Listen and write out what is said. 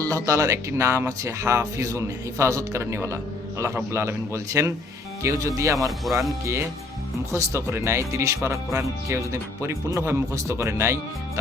আল্লাহ তাআলার একটি নাম আছে হাফিজুন, হিফাজত করনেওয়ালা। আল্লাহ রাব্বুল আলামিন বলছেন, কেউ যদি আমার কোরআনকে মুখস্থ করে নেয়, 30 পারা কোরআন কেউ যদি পরিপূর্ণভাবে মুখস্থ করে নেয়,